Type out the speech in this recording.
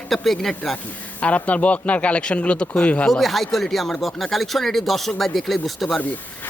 একটা প্রেগনেন্ট রাখি। আর আপনার বকনার কালেকশনগুলো তো খুবই ভালো, খুবই হাই কোয়ালিটি আমার বকনা কালেকশন, এটি দর্শক ভাই দেখলেই বুঝতে পারবি।